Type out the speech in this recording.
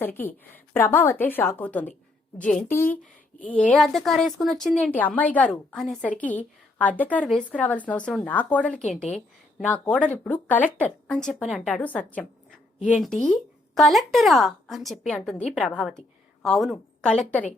సరికి ప్రభావతే షాక్ అవుతుంది. ఏంటి, ఏ అద్దెకారు వేసుకుని వచ్చిందేంటి అమ్మాయి గారు అనేసరికి, అద్దెకారు వేసుకురావాల్సిన అవసరం నా కోడలికేంటే, నా కోడలు ఇప్పుడు కలెక్టర్ అని చెప్పని అంటాడు సత్యం. ఏంటి కలెక్టరా అని చెప్పి అంటుంది ప్రభావతి. అవును కలెక్టరే.